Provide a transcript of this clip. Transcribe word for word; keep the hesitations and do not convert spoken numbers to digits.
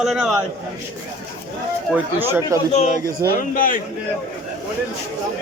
পঁয়ত্রিশশো একটা বিক্রি হয়ে গেছে।